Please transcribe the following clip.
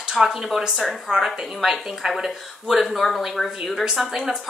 Talking about a certain product that you might think I would have normally reviewed or something. That's